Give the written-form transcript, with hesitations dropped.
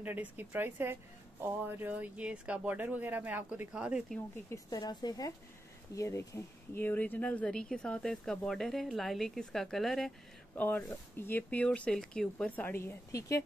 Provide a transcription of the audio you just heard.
इसकी प्राइस है। और ये इसका बॉर्डर वगैरह मैं आपको दिखा देती हूँ कि किस तरह से है। ये देखें, ये ओरिजिनल जरी के साथ है, इसका बॉर्डर है, लाइलिक इसका कलर है और ये प्योर सिल्क के ऊपर साड़ी है, ठीक है।